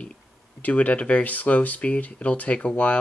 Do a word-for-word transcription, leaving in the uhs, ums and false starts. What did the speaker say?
Do it at a very slow speed. It'll take a while.